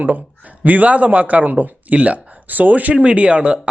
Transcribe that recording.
വിവാദമാക്കാറുണ്ടോ? ഇല്ല. Social media ആണ്.